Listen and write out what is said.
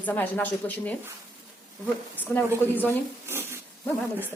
За межі нашої площини в скронево-боковій зоні ми маємо.